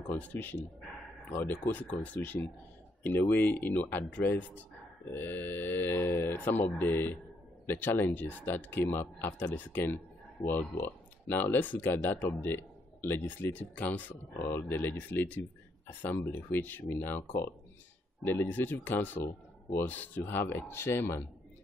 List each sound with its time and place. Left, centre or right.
0.2 s speech: left